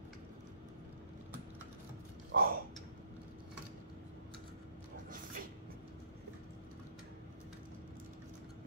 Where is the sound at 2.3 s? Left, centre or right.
Right.